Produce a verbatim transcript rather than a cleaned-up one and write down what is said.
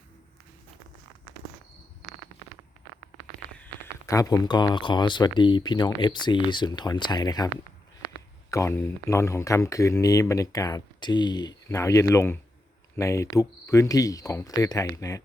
ครับผมก็ขอสวัสดีพี่น้อง เอฟ ซี สุนทรชัยนะครับ ก่อนนอนของค่ำคืนนี้บรรยากาศที่หนาวเย็นลง ในทุกพื้นที่ของประเทศไทยนะฮะ